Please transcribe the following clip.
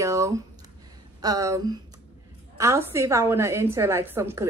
I'll see if I want to enter like some clip.